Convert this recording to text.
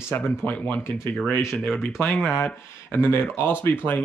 7.1 configuration. They would be playing that, and then they'd also be playing